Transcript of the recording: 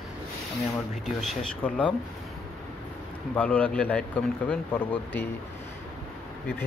আমি আমার ভিডিও শেষ করলাম। ভালো লাগলে লাইক কমেন্ট করবেন। পরবর্তী বিভিন্ন।